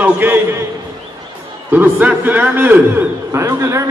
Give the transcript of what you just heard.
Ok? Tudo certo, Guilherme? Tá aí o Guilherme.